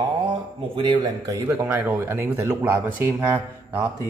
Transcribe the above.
Có một video làm kỹ về con này rồi, anh em có thể lục lại và xem ha. Đó thì.